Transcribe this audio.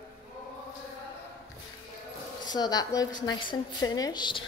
So that looks nice and finished.